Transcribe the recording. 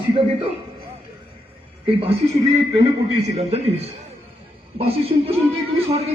বাঁশিটা দে তো। এই বাঁশি শুনিয়ে প্রেমে পটিয়েছিলাম জানিস। বাঁশি শুনতে শুনতেই তুমি স্বর্গে।